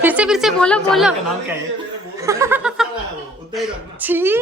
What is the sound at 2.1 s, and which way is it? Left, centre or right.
Laughter, centre.